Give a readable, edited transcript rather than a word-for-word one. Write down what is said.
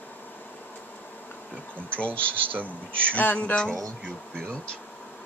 The control system which you And control, you build.